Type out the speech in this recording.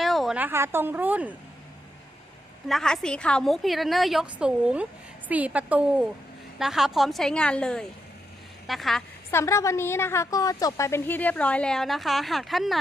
ลนะคะ ตรงรุ่น นะคะ สีขาวมุก Prerunner ยกสูง 4 ประตูนะคะ พร้อมใช้งานเลย นะคะสำหรับวันนี้นะคะก็จบไปเป็นที่เรียบร้อยแล้วนะคะ หากท่านไหน